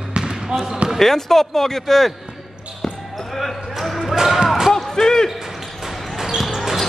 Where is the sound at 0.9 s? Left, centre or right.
Centre.